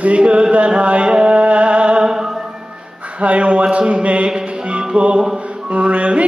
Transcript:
Bigger than I am. I want to make people really.